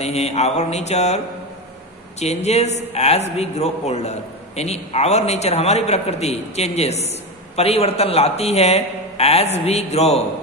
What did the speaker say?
हैं। Our nature changes as we grow older, यानी our nature हमारी प्रकृति, चेंजेस परिवर्तन लाती है, as we grow.